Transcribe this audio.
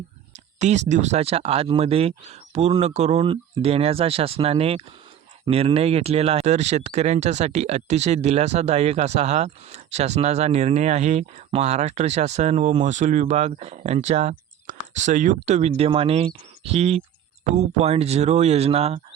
30 दिवसाच्या आतमध्ये पूर्ण करून देण्याचा शासनाने निर्णय घेतलेला आहे. तर शेतकऱ्यांच्यासाठी अतिशय दिलासादायक असा हा शासनाचा निर्णय आहे. महाराष्ट्र शासन व महसूल विभाग यांच्या संयुक्त विद्यमाने ही 2.0 योजना.